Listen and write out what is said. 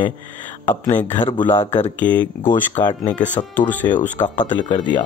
अपने घर बुला कर के गोश्त काटने के सत्तूर से उसका कत्ल कर दिया।